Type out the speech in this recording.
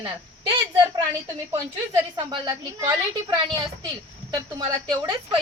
तेच जर प्राणी तुम्ही 25 जरी सांभाळलात, क्वालिटी प्राणी असतील तर तुम्हाला तेवढेच पैसे.